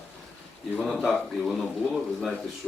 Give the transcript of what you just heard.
І воно так, і воно було. Ви знаєте, що.